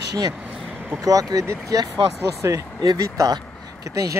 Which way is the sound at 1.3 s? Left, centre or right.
Right.